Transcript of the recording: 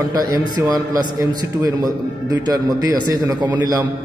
MC1 plus MC2 এর দুইটার মধ্যেই আছে, এই জন্য কমন নিলাম।